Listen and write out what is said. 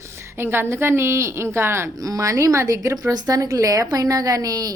ఇంకా అందుకని ఇంకా మనీ మా దగ్గర ప్రస్తుతానికి లేకపోయినా కానీ.